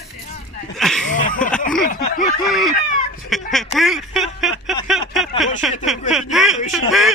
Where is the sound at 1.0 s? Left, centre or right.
Left.